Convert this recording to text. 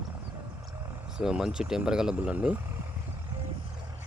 So మంచి temper గల bull అండి.